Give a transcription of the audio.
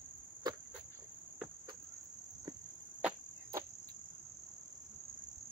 (no speech)